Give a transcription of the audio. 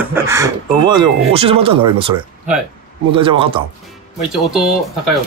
お前でも教えてもらったんだろ今それ。はい。もう大体分かったの？まあ一応音、高い音。